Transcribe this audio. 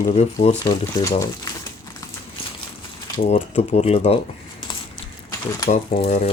வந்தது 475 தான். ஒர்த்து பொருள் தான். சரி, பார்ப்போம் வேறு.